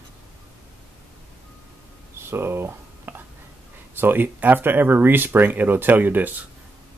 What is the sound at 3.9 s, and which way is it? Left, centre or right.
Speech, right.